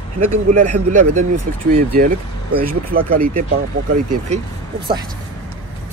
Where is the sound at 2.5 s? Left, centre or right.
Right.